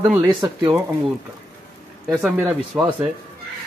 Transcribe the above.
ले सकते हो अंगूर का, ऐसा मेरा विश्वास है।